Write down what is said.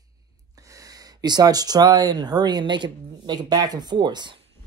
Besides, try and hurry and make it back and forth.